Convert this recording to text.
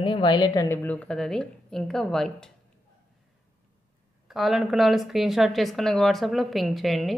Violet అండి, blue కాదు అది. ఇంకా వైట్. కావాలనుకున్న వాళ్ళు స్క్రీన్ షాట్ చేసుకున్న వాట్సాప్లో పింగ్ చేయండి.